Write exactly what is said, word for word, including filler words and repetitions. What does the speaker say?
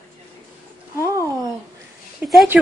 Oh, is that your